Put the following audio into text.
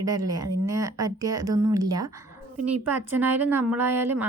വീടല്ലേ, അതിന് പറ്റിയ ഇതൊന്നുമില്ല. പിന്നെ ഇപ്പം അച്ഛനായാലും നമ്മളായാലും.